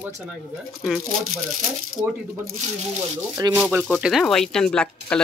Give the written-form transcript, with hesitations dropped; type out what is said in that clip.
ತುಂಬಾ ಚೆನ್ನಾಗಿದೆ. ಕೋಟ್ ಬರುತ್ತೆ. ಕೋಟ್ ಇದು ಬಂದ್ಬಿಟ್ಟು removal. Removable coat ಇದೆ. White and black colour.